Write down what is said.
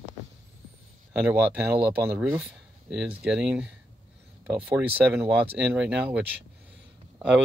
100 watt panel up on the roof is getting about 47 watts in right now, which I